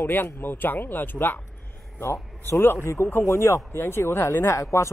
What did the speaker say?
Màu đen, màu trắng là chủ đạo. Đó, số lượng thì cũng không có nhiều, thì anh chị có thể liên hệ qua số.